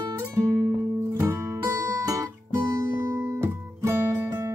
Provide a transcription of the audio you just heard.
(no speech)